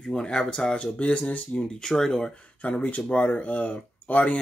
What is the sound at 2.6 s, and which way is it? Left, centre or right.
Speech, left.